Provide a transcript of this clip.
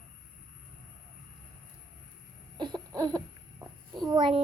One.